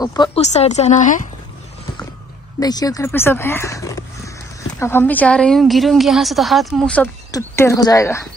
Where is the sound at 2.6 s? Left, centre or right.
Centre.